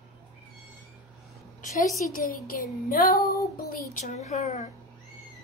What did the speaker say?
Tracy didn't get no bleach on her.